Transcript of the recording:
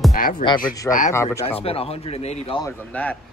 Average. Average combo. I spent $180 on that.